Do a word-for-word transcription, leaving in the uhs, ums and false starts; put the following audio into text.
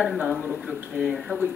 마음으로 그렇게 하고.